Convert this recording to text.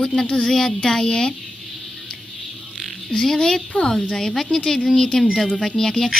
Na to, że ja daję poza. Ja właśnie to dla niej jestem dobry, właśnie jak.